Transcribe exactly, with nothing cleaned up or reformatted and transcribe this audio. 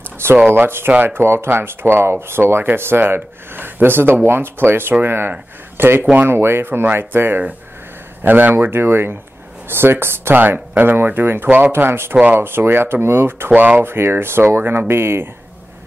So let's try twelve times twelve. So like I said, this is the ones place, so we're gonna take one away from right there. And then we're doing six times, and then we're doing twelve times twelve, so we have to move twelve here, so we're gonna be